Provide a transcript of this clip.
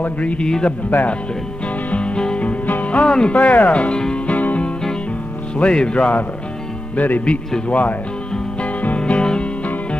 Agree he's a bastard. Unfair! Slave driver, Betty beats his wife.